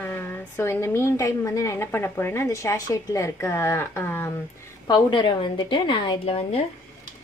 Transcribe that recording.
so இந்த mean time வந்து நான் என்ன பண்ண போகிறேன்னா, அந்த ஷேஷேட்டில் இருக்க பவுடரை வந்துட்டு நான் இதில் வந்து